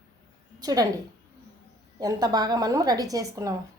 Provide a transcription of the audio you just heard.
చూడండి ఎంత బాగా మనం రెడీ చేసుకున్నాము.